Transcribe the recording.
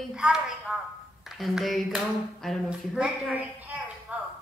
Powering on. And there you go. I don't know if you heard that. Entering pairing mode.